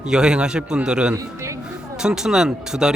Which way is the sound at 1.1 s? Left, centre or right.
Right.